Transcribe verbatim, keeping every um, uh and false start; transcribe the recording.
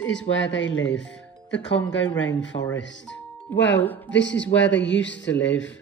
Is where they live, the Congo rainforest. Well, this is where they used to live.